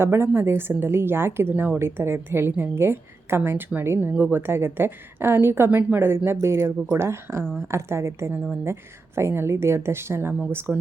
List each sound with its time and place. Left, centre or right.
0.0 s a woman's voice: right